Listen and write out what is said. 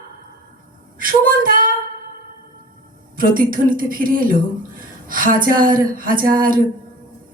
সুমনদা। প্রতিধ্বনিতে ফিরে এলো হাজার হাজার।